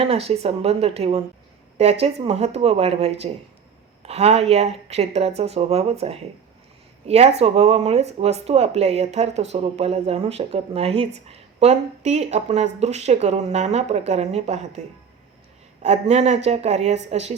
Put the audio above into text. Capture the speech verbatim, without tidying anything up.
अज्ञानाशी संबंध ठेवून त्याचेच महत्त्व वाढवायचे, हा या क्षेत्राचा स्वभावच आहे. या स्वभावामुळेच वस्तू आपल्या यथार्थ स्वरूपाला जाणू शकत नाहीच, पण ती आपणास दृश्य करून नाना प्रकारांनी पाहते. अज्ञानाच्या कार्यास अशी.